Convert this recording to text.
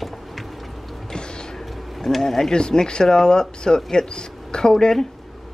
And then I just mix it all up so it gets coated.